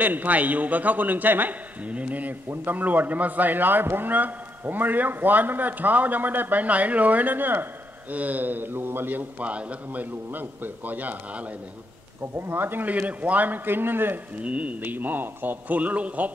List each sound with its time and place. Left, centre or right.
0.0 s a man's voice: right
1.9 s a man's voice: right
9.4 s a man's voice: right
10.3 s a man's voice: right
12.4 s speech: right
13.0 s a man's voice: right
14.4 s a man's voice: right